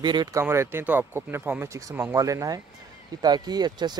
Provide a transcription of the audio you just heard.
भी रेट कम रहते हैं तो आपको अपने फार्म में चिक्स मंगवा लेना है कि ताकि अच्छे से।